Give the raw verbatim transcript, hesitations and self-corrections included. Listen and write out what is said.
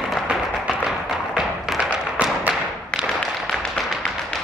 (no speech)